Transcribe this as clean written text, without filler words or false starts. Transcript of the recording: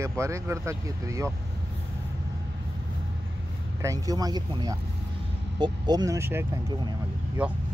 बरें करता कितें तरी. यो, thank you मागीर म्हणया. ओम नमः शिवाय thank you म्हणया मागीर. यो.